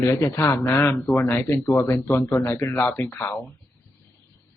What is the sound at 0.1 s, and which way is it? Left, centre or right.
Speech, left.